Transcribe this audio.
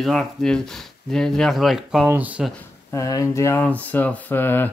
They act like pawns in the hands of.